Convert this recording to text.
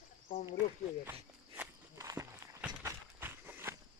काम रोकियो जाता।